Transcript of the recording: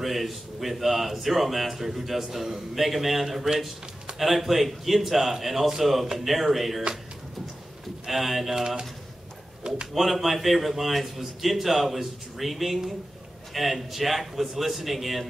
Abridged with Zero Master, who does the Mega Man Abridged, and I play Ginta and also the narrator. And one of my favorite lines was Ginta was dreaming and Jack was listening in.